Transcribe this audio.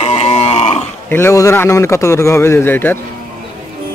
এগুলো ওজন আনুমানিক কত হবে যে এটার?